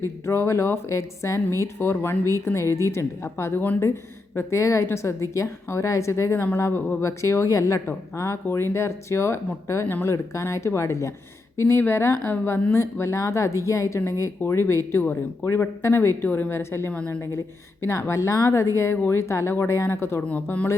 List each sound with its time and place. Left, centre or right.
0.0 s a woman's voice: left
8.1 s a woman's voice: left
18.1 s speech: left
20.2 s speech: left